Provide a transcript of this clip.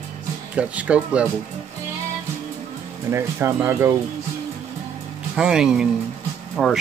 Got the scope leveled. The next time I go hunting or